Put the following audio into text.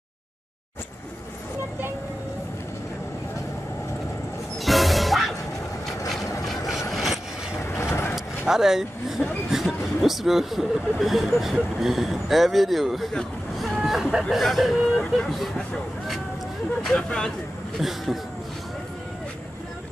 Adɛn? Wosuro? Ɛyɛ video.